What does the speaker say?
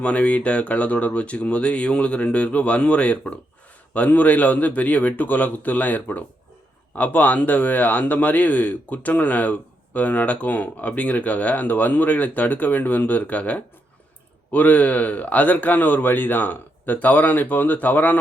மனைவிகிட்ட கள்ள தொடர்பு வச்சுக்கும் போது இவங்களுக்கு ரெண்டு பேருக்கும் வன்முறை ஏற்படும். வன்முறையில் வந்து பெரிய வெட்டுக்கொலை குத்துலாம் ஏற்படும். அப்போ அந்த மாதிரி குற்றங்கள் நடக்கும் அப்படிங்கிறதுக்காக, அந்த வன்முறைகளை தடுக்க வேண்டும் என்பதற்காக ஒரு அதற்கான ஒரு வழி தான் இந்த தவறான, இப்போ வந்து தவறான.